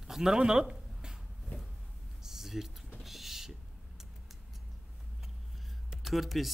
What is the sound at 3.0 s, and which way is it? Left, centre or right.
Owl, centre.